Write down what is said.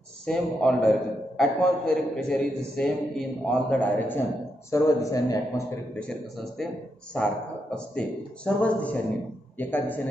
Same all direction. Atmospheric pressure is same in all the direction. सर्व दिशांनी atmospheric pressure कसं असते? सारखं असते सर्वच दिशांनी, एका दिशेने.